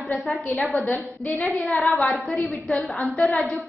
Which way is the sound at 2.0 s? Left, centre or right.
Centre.